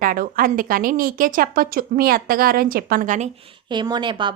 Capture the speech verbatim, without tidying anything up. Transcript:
అందుకని నీకే చెప్పొచ్చు మీ అత్తగారు అని చెప్పాను. కానీ ఏమోనే బాబు.